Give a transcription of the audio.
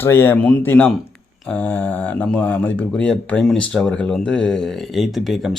முன்தினம் நம்ம மதிப்பிற்குரிய பிரைம் மினிஸ்டர் அவர்கள் வந்து 8th பே.